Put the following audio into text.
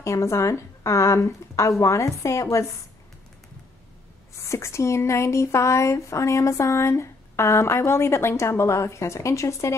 Amazon. I want to say it was $16.95 on Amazon. I will leave it linked down below if you guys are interested.